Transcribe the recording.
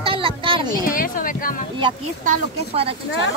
Está la carne. Mire eso, ve cama. Y aquí está lo que es para chicharrón.